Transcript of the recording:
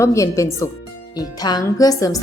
ร่มเย็นเป็นสุข อีกทั้งเพื่อเสริม